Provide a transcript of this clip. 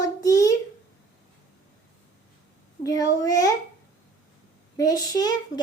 নদীর ঢেউয়ে ভেসে।